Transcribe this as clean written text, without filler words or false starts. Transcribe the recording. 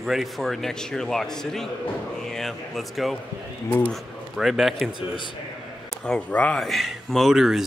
Ready for next year LOCCity, and let's go move right back into this. All right, motor is